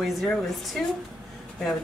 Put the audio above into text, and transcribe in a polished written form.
Zero is 2. We have a